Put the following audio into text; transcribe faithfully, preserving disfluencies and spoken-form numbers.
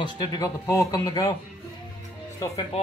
Mustard, we've got the pork on the go. Stuffing pork.